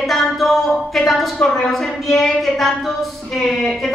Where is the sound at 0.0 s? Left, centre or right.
Centre.